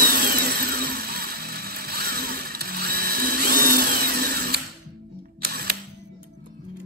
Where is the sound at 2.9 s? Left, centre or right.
Right.